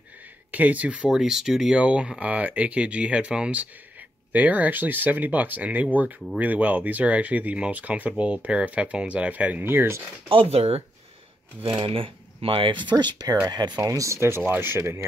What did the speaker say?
K240 Studio AKG headphones. They are actually 70 bucks and they work really well. These are actually the most comfortable pair of headphones that I've had in years, other than my first pair of headphones. There's a lot of shit in here.